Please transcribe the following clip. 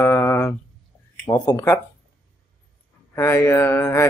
Một phòng khách, hai.